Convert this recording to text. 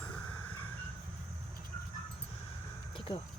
Tiga.